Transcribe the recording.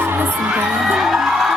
Listen, girl.